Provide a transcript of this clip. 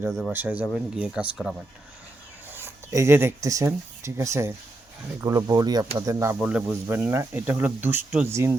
বাসায় যাবেন, গিয়ে কাজ করাবেন। এই যে দেখতেছেন, ঠিক আছে, এগুলো বলি আপনাদের, না বললে বুঝবেন না। এটা হলো দুষ্ট জিন।